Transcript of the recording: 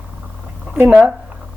ಇನ್ನು.